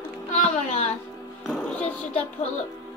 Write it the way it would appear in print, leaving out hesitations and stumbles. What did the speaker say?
Oh my god. You just should have pull up.